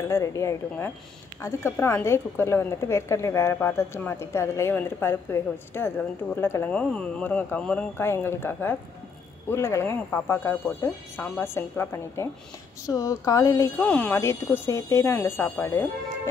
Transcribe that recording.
Ready ஆகிடுங்க. அதுக்கப்புறம் அதே குக்கரில் வந்துட்டு வேர்க்கடலை வேறு பாத்திரத்தில் மாற்றிட்டு அதுலேயே வந்துட்டு பருப்பு வேக வச்சுட்டு அதில் வந்துட்டு உருளைக்கிழங்கும் முருங்கைக்காய் எங்களுக்காக, உருளைக்கிழங்கு எங்கள் பாப்பாக்காக போட்டு சாம்பார் சிம்பிளாக பண்ணிட்டேன். ஸோ காலையிலைக்கும் மதியத்துக்கும் சேர்த்தே தான் இந்த சாப்பாடு.